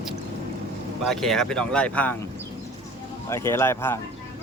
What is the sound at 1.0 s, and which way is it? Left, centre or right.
Speech, centre.